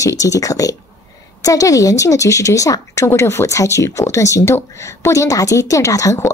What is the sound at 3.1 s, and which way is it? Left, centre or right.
A woman's voice, left.